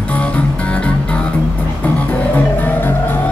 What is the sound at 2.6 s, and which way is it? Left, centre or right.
Music, left.